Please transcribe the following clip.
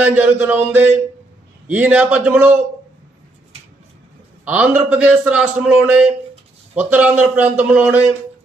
జరుగుతూనే ఉంది. ఈ నేపథ్యంలో ఆంధ్రప్రదేశ్ రాష్ట్రంలోనే ఉత్తరాంధ్ర ప్రాంతంలోనే